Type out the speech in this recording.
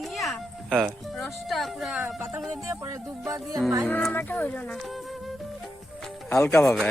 হ্যাঁ, রসটা পুরা পাতার মধ্যে দিয়ে পরে দুব্বা দিয়ে আমারটা হইলো না। হালকা ভাবে।